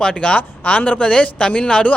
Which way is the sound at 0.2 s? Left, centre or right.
Left.